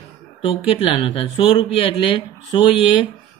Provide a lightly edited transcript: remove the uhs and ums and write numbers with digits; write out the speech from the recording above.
તો કેટલાનો થાય? 100 રૂપિયા એટલે 100 એ.